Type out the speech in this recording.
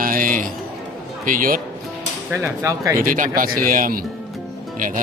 พี่ยุทธ ใช่แหละเจ้าไก่ อยู่ที่ถ้ำปลาเซียม เนี่ย